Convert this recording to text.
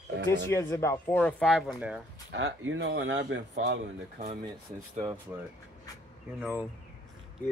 But this year there's about 4 or 5 on there. You know, and I've been following the comments and stuff, but you know,